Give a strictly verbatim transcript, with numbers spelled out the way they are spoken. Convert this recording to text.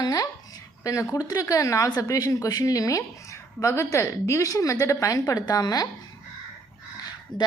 இப்போ இந்த கொடுத்துருக்க நாலு சப்டிவிஷன் கொஷின்லையுமே வகுத்தல் டிவிஷன் மெத்தடை பயன்படுத்தாமல்.